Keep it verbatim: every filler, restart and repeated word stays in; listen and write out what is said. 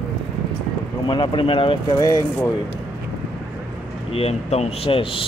Porque como es la primera vez que vengo y, y entonces.